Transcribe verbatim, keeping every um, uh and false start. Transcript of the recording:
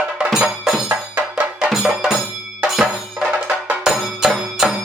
(no speech)